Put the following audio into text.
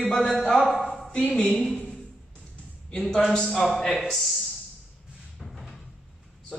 Equivalent of T min in terms of X. So